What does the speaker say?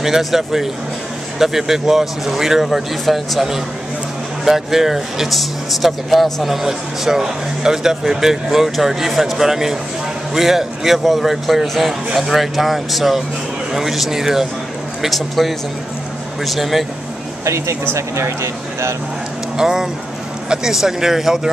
I mean, that's definitely a big loss. He's a leader of our defense. I mean, back there, it's tough to pass on him with. So that was definitely a big blow to our defense. But I mean, we have all the right players in at the right time. So I mean, we just need to make some plays, and we just didn't make them. How do you think the secondary did without him? I think the secondary held their